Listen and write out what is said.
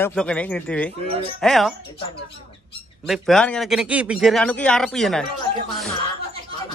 Blok kene ngene dhewe. Ayo. Lebar ngene kene iki pinggir anu ki arep piye nan?